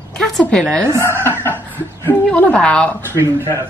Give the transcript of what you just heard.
Caterpillars? What are you on about? Twin caterpillars.